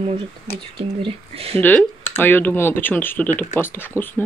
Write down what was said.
Может быть в киндере. Да? А я думала почему-то, что эта паста вкусная.